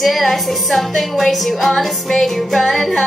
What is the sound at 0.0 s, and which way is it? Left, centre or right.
Music, centre.